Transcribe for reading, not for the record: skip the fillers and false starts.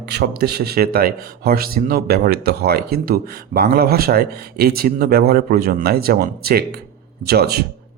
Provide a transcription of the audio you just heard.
শব্দের শেষে তাই হর্ষ চিহ্ন ব্যবহৃত হয়, কিন্তু বাংলা ভাষায় এই চিহ্ন ব্যবহারের প্রয়োজন নাই, যেমন চেক, জজ।